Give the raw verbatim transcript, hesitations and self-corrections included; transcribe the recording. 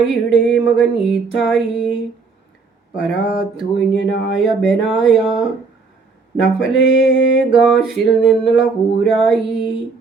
മകൻ ഈത്തായി, പരാഥോന്യനായ ബെനായ, നഫലേഗാഷിൽ നിന്നുള്ള ഹൂരായി.